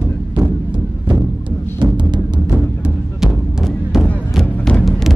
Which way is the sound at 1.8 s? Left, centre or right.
Right.